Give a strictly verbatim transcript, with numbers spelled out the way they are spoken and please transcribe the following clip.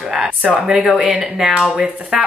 That. So I'm gonna go in now with the Fat